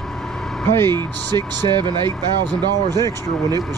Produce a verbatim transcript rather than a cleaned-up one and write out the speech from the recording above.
Paid six, seven, eight thousand dollars extra when it was